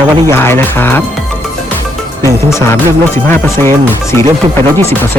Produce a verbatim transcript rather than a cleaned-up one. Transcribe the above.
นวนิยายนะครับ หนึ่งถึงสาม เล่มลด สิบห้าเปอร์เซ็นต์ สี่เล่มขึ้นไปลด ยี่สิบเปอร์เซ็นต์